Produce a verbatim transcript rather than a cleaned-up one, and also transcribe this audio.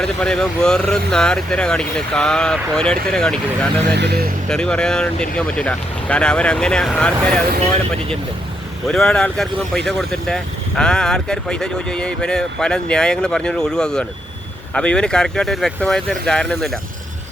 പറയുമ്പോൾ വെറും നാറിത്തര കാണിക്കുന്നത്, കാ പോലാടിത്തര കാണിക്കുന്നത്. കാരണം എന്താ വെച്ചാൽ തെറി പറയാണ്ടിരിക്കാൻ പറ്റില്ല. കാരണം അവരങ്ങനെ ആൾക്കാരെ അതുപോലെ പറ്റിച്ചിട്ടുണ്ട്. ഒരുപാട് ആൾക്കാർക്ക് ഇപ്പം പൈസ കൊടുത്തിട്ടുണ്ട്. ആ ആൾക്കാർ പൈസ ചോദിച്ചു കഴിഞ്ഞാൽ ഇവന് പല ന്യായങ്ങൾ പറഞ്ഞുകൊണ്ട് ഒഴിവാക്കുകയാണ്. അപ്പോൾ ഇവന് കറക്റ്റായിട്ട് ഒരു വ്യക്തമായിട്ടൊരു ധാരണയൊന്നുമില്ല.